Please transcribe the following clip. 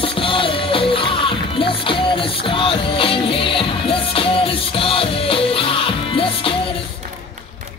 Let's get it started in here. Let's get it started. Let's get it.